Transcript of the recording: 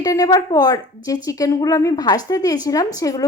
কেটে নেবার পর যে চিকেনগুলো আমি ভাজতে দিয়েছিলাম সেগুলো।